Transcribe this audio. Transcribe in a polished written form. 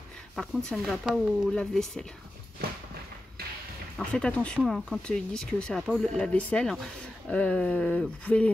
Par contre, ça ne va pas au lave-vaisselle. Alors faites attention, hein, quand ils disent que ça ne va pas au lave-vaisselle, vous pouvez les